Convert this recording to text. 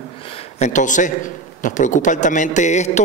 Entonces, nos preocupa altamente esto.